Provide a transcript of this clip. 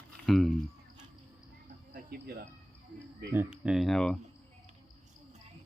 ถ่ายคลิปอยู่เหรอ นี่ครับผม